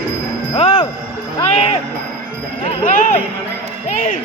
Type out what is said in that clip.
ເອີ ໄປ ເອີ ຕີ.